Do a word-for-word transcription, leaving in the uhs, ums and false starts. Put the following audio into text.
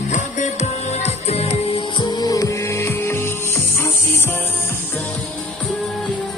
Happy birthday to you. Happy birthday to you.